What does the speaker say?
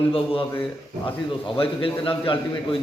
বাবু হবে, আশিস বাবু, সবাই তো খেলতে নামছে আলটিমেট ওই।